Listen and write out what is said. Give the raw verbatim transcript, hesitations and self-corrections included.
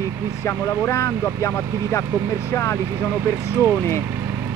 Qui stiamo lavorando, abbiamo attività commerciali, ci sono persone.